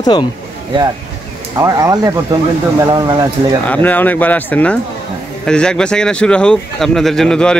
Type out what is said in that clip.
প্রথম? আমার নিয়ে প্রথম, কিন্তু মেলা মেলা ছেলে। আপনারা অনেকবার আসছেন না? আচ্ছা যাক, বেচা কিনা শুরু হোক, আপনাদের জন্য দোয়া।